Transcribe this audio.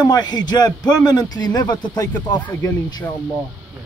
My hijab permanently, never to take it off again, inshallah.